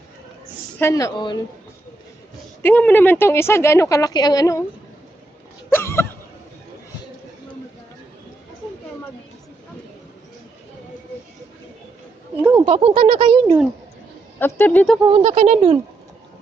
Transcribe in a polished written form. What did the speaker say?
Sana all. Tingnan mo naman tong isa, gaano kalaki ang ano, oh. Asan kaya mag-exit? Doon, papunta na kayo dun. After dito, pupunta ka na dun.